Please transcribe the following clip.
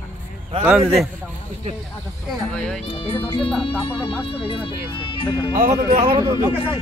Bam de.